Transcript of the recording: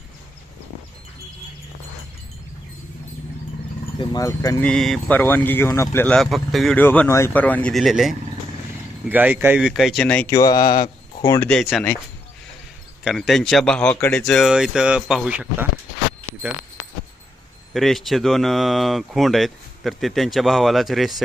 ते मालकांनी परवानगी घेऊन आपल्याला फक्त व्हिडिओ बनवायची परवानगी दिलेली आहे. गाय काय विकायची नाही किंवा खोंड द्यायचा नाही, कारण त्यांच्या भावाकडेच इथं पाहू शकता, इथं रेसचे दोन खोंड आहेत, तर ते त्यांच्या भावालाच रेस.